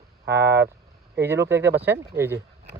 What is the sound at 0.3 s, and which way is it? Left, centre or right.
Vehicle, right.